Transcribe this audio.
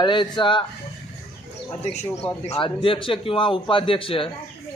शाळेचा अध्यक्ष, उपाध्यक्ष. अध्यक्ष किंवा उपाध्यक्ष.